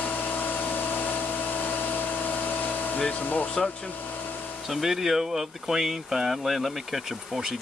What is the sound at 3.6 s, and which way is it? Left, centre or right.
Speech, centre.